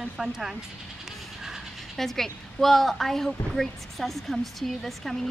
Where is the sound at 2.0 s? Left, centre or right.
Centre.